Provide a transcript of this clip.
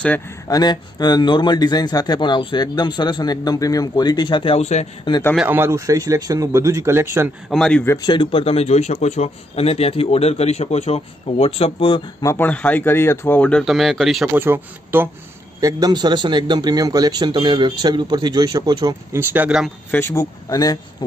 અને normal design સાથે પણ આવશે. એકદમ સરસ અને એકદમ પ્રીમિયમ ક્વોલિટી સાથે આવશે. અને તમે અમારું શ્રેય સિલેક્શનનું બધું જ કલેક્શન અમારી વેબસાઇટ ઉપર તમે જોઈ શકો છો અને ત્યાંથી ઓર્ડર કરી શકો છો. વોટ્સઅપમાં પણ હાઈ કરી અથવા ઓર્ડર તમે કરી શકો છો. તો એકદમ સરસ અને એકદમ પ્રીમિયમ કલેક્શન તમે વેબસાઇટ ઉપરથી જોઈ શકો છો. ઇન્સ્ટાગ્રામ, ફેસબુક અને